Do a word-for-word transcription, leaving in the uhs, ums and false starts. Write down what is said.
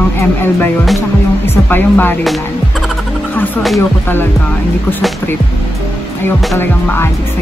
M L ba yun? Tsaka yung isa pa yung Barilan. Kaso ayoko talaga. Hindi ko siya trip. Ayoko talagang ma-addict sa